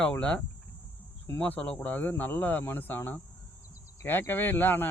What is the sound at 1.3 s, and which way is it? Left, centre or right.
Speech, left.